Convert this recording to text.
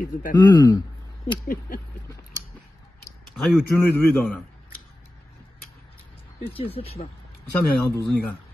嗯，还有菌类的味道呢。就尽是吃吧。像不像羊肚子？你看。